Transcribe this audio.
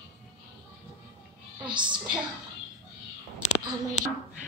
I spill on my.